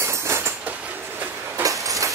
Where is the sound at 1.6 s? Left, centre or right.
Right.